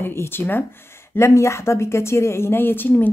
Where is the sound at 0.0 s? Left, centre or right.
Left.